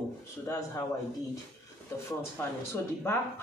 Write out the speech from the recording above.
So that's how I did the front panel. So the back